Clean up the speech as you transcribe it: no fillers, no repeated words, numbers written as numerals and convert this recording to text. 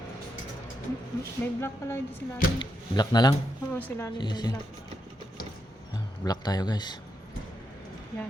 May black pala dito sila. Black na lang. Oo, sila may Sige, sige. black. Ah, black tayo, guys. Yan.